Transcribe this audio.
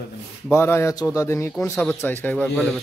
12 या 14 दिन की। कौन सा बच्चा है इसका, एक बार पहले।